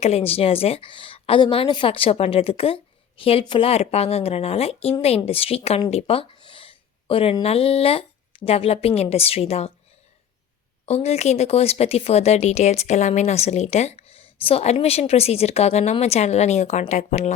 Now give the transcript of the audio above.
Engineers அது manufacture பண்ணுறதுக்கு ஹெல்ப்ஃபுல்லாக இருப்பாங்கங்கிறனால இந்த இண்டஸ்ட்ரி கண்டிப்பாக ஒரு நல்ல டெவலப்பிங் இண்டஸ்ட்ரி தான். உங்களுக்கு இந்த கோர்ஸ் பற்றி ஃபர்தர் டீட்டெயில்ஸ் எல்லாமே நான் சொல்லிட்டேன். ஸோ அட்மிஷன் ப்ரொசீஜருக்காக நம்ம சேனலை நீங்கள் காண்டாக்ட் பண்ணலாம்.